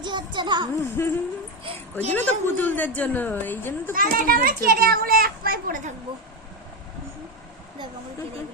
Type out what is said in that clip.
হচ্ছে না। ওই জন্য তো পুতুলদের জন্য, এই জন্য তো পুতুলদের তাহলে এটা আমরা কেড়ে আঙুলে এক পায়ে পড়ে থাকবো। দেখো, আমার কেড়ে।